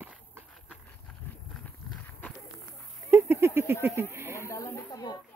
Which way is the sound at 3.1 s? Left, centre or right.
Right.